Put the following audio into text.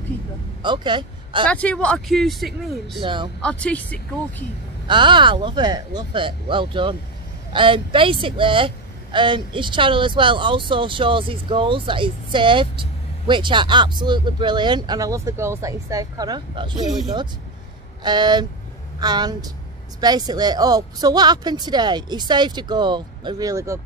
Keeper. Okay. Can I tell you what acoustic means? No. Artistic goalkeeper. Ah, love it, love it. Well done. Basically, his channel as well also shows his goals that he's saved, which are absolutely brilliant. And I love the goals that he saved, Connor. That's really good. And it's basically, oh, so what happened today? He saved a goal, a really good